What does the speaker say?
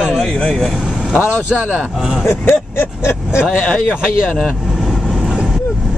أيوه. أهلا وسهلا. هيو حيانا.